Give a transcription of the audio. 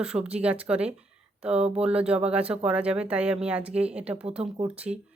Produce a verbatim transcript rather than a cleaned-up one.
সবজি গাছ করে, তো বললো জবা গাছও করা যাবে, তাই আমি আজকে এটা প্রথম করছি।